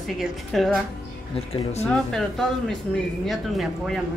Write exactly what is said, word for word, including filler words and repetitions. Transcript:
Sigue el que, ¿verdad? El que lo sigue. No, pero todos mis, mis nietos me apoyan.